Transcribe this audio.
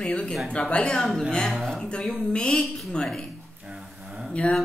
O quê? Trabalhando, né? Então, you make money.